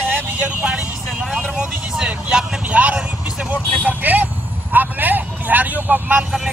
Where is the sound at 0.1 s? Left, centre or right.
Centre.